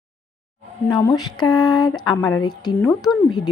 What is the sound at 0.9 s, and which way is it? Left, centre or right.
A woman's voice, centre.